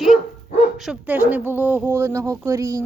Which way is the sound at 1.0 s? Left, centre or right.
Centre.